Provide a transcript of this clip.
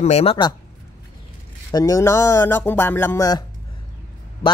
Mẹ mất rồi. Hình như nó cũng 35.